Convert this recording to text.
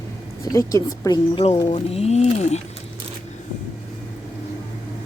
จะได้กินสปริงโรลนี่